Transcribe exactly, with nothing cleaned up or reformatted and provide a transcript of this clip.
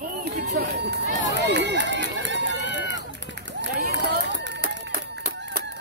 Oh, good try. There you go.